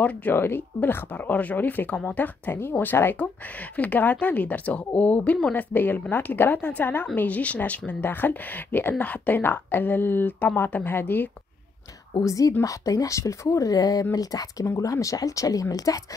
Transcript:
ورجعوا لي بالخبر ورجعوا لي في commentaire ثاني واش رأيكم في الكراتان اللي درتوه. وبالمناسبة يا البنات الكراتان تاعنا ما يجيش ناشف من داخل، لأن حطينا الطماطم هذيك وزيد ما حطيناهش في ال four من التحت كيما نقولوها، ما شعلتش عليه من التحت.